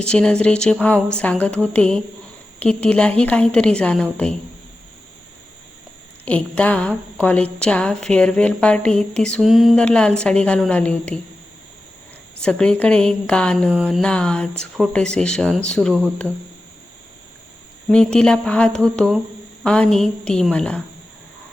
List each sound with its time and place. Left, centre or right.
0.0 s a woman's voice: centre
6.2 s a woman's voice: centre
12.4 s a woman's voice: centre
17.8 s a woman's voice: centre